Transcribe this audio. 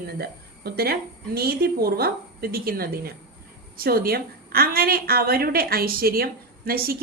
ഉത്തരം നീതിപൂർവം വിധിക്കുന്നതിന്. ചോദ്യം: അങ്ങനെ അവരുടെ ഐശ്വര്യം നശിക്കും.